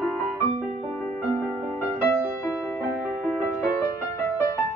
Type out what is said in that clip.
(no speech)